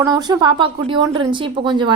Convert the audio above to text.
போன வருஷம் பாப்பா குட்டியோன்னு இருந்துச்சு, இப்போ கொஞ்சம்.